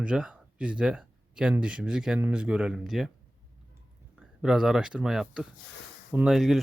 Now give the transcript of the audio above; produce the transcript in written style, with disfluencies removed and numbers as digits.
Biz de kendi işimizi kendimiz görelim diye biraz araştırma yaptık. Bununla ilgili.